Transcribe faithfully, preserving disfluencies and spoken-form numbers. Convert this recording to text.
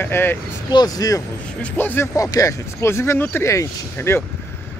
É, explosivos. Explosivo qualquer, gente. Explosivo é nutriente, entendeu?